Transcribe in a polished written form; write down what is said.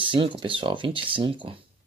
5, pessoal, 25.